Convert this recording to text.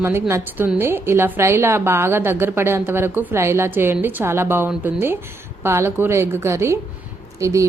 మందికి నచ్చుతుంది. ఇలా ఫ్రైలా బాగా దగ్గర పడేంత వరకు ఫ్రైలా చేయండి, చాలా బాగుంటుంది పాలకూర ఎగ్ కర్రీ. ఇది.